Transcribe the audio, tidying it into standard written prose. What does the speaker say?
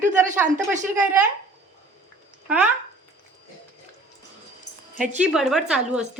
तू जरा शांत बसशील काय रे? हा, ह्याची बडबड चालू असते.